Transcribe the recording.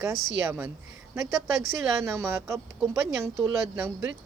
Likas yaman. Nagtatag sila ng mga kumpanyang tulad ng.